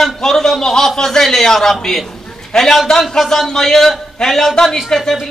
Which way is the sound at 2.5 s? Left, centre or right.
Left.